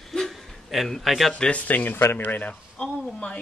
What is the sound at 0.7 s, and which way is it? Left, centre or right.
Speech, centre.